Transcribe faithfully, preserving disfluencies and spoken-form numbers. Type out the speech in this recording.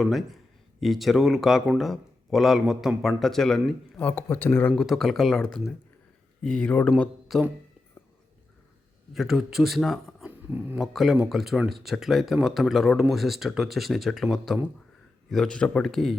ఉన్నాయి. ఈ చెరువులు కాకుండా పొలాలు మొత్తం పంట చేలన్నీ ఆకుపచ్చని రంగుతో కలకలలాడుతున్నాయి. ఈ రోడ్డు మొత్తం ఎటు చూసినా మొక్కలే మొక్కలు. చూడండి, చెట్లు అయితే మొత్తం ఇట్లా రోడ్డు మూసేటట్టు వచ్చేసినాయి చెట్లు మొత్తము. ఇది వచ్చేటప్పటికి.